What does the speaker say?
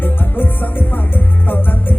มนุษย์สัมพันธ์เท่านั้น